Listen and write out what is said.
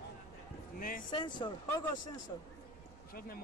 Ne. Sensor, hogo sensor. Ŝatas.